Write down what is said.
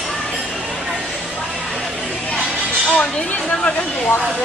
Oh, and they didn't remember going to walk.